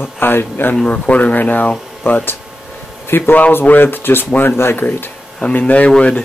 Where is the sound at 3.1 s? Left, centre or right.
Left.